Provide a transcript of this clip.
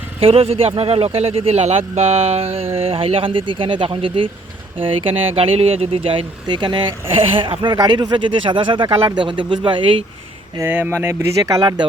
কেউরও যদি আপনারা লোকালে যদি লালাত বা হাইলাকান্দিত এখানে তখন যদি এখানে গাড়ি লইয়া যদি যাইন, তো এখানে আপনার গাড়ির উপরে যদি সাদা সাদা কালার দেখুন, তো বুঝবা এই মানে ব্রিজে কালার দেওয়া।